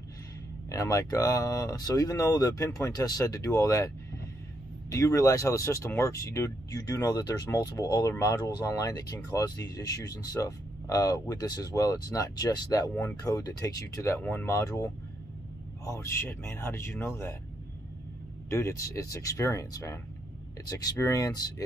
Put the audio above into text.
And I'm like, so even though the pinpoint test said to do all that, do you realize how the system works? You do know that there's multiple other modules online that can cause these issues and stuff with this as well. It's not just that one code that takes you to that one module. Oh shit, man, how did you know that? Dude, it's experience, man. It's experience.